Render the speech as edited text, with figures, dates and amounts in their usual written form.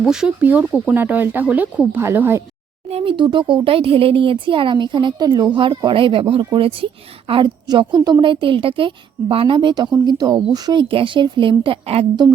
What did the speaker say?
অবশ্যই pure coconut অয়েলটা হলে খুব ভালো হয়। এখানে আমি দুটো কৌটাই ঢেলে নিয়েছি আর আমি এখানে একটা লোহার কড়াই ব্যবহার করেছি। আর যখন তোমরা এই তেলটাকে বানাবে তখন কিন্তু অবশ্যই গ্যাসের ফ্লেমটা একদম